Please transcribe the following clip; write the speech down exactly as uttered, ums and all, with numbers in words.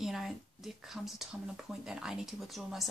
You know, there comes a time and a point that I need to withdraw myself.